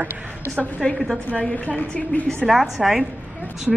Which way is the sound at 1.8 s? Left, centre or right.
Left.